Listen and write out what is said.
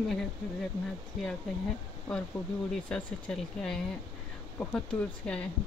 मेरे घर जगन्नाथ जी आ गए हैं और वो भी उड़ीसा से चल के आए हैं, बहुत दूर से आए हैं।